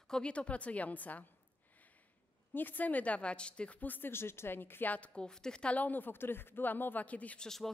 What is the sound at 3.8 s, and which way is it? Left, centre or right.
Speech, left.